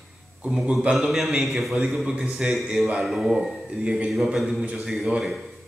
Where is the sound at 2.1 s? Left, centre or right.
Right.